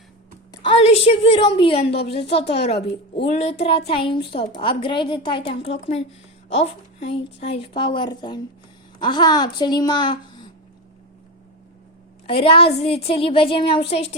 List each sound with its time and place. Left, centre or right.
0.5 s a woman's voice: left
12.2 s a woman's voice: left